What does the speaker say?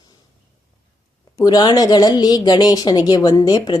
ಪುರಾಣಗಳಲ್ಲಿ ಗಣೇಶನಿಗೆ ಒಂದೇ.